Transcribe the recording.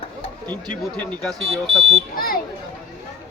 তিনটি বুথের নিকাশি ব্যবস্থা খুব।